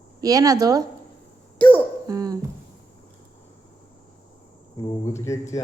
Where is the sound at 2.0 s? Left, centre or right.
Centre.